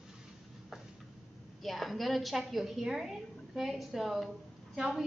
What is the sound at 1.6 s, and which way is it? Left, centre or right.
A woman's voice, centre.